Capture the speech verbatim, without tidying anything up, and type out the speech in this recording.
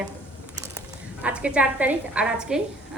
আজকে চার তারিখ আর আজকেই।